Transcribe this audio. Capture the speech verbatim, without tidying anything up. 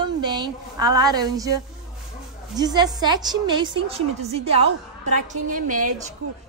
Também a laranja, dezessete vírgula cinco centímetros, ideal pra quem é médico.